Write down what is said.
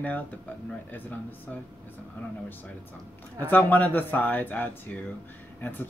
The button right, is it on this side? I don't know which side it's on. It's on one of the sides, add to, and subscribe.